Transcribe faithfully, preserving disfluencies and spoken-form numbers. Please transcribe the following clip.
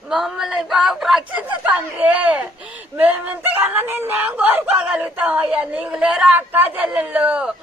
మమ్మల్ని బాబు రక్షించు తండ్రి. మేము ఇంతకన్నా నిన్నేం కోరుకోగలుగుతాం అయ్యా? నీకు లేరా అక్క చెల్లెళ్ళు?